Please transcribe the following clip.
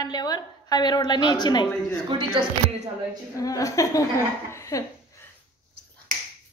आणल्यावर highway रोडला न्यायची नाही. स्कूटीच्या स्पीडने चालवायची.